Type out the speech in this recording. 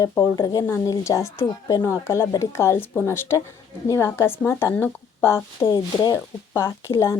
ಪೌಡ್ರಿಗೆ ನಾನಿಲ್ಲಿ ಜಾಸ್ತಿ ಉಪ್ಪೇನು ಹಾಕಲ್ಲ, ಬರೀ 1/4 ಸ್ಪೂನ್ ಅಷ್ಟೇ. ನೀವು ಅಕಸ್ಮಾತ್ ಅನ್ನಕ್ಕೆ ಉಪ್ಪು ಹಾಕದೇ ಇದ್ದರೆ, ಉಪ್ಪು ಹಾಕಿಲ್ಲ.